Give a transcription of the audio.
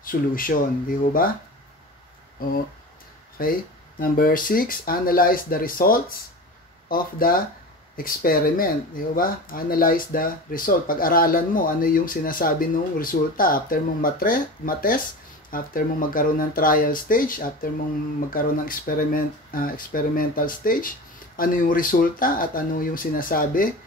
Solution. Di ba? Okay. Number 6, analyze the results of the experiment. Di ba? Analyze the result. Pag-aralan mo ano yung sinasabi ng resulta after mong matest, after mong magkaroon ng trial stage, after mong magkaroon ng experimental stage, ano yung resulta at ano yung sinasabi.